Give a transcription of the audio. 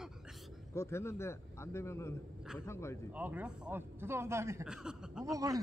그거 됐는데 안 되면은 벌탄 거 알지? 아, 그래요? 아, 죄송합니다, 형님. 못 먹을.